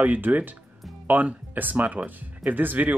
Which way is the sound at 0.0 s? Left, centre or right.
Right.